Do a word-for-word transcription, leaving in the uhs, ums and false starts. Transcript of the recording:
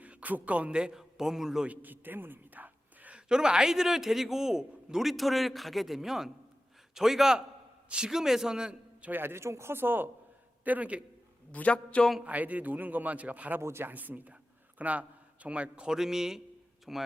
그 가운데 머물러 있기 때문입니다. 여러분, 아이들을 데리고 놀이터를 가게 되면 저희가 지금에서는 저희 아이들이 좀 커서 때로 이렇게 무작정 아이들이 노는 것만 제가 바라보지 않습니다. 그러나 정말 걸음이 정말